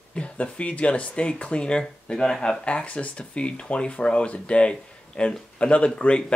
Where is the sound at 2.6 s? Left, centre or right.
Left.